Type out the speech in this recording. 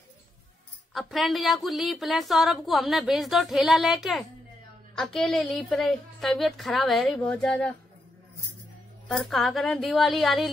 अब friend Jakhu leap ले, सौरभ को हमने भेज दो ठेला लेके, अकेले लीप रहे, तबीयत खराब है रही बहुत ज्यादा। पर क्या करें, दिवाली आ रही।